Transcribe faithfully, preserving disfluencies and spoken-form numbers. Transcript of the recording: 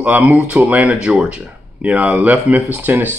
I moved to Atlanta, Georgia. You know, I left Memphis, Tennessee.